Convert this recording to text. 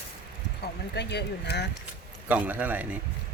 ของมันก็เยอะอยู่นะ กล่องละเท่าไหร่นี่?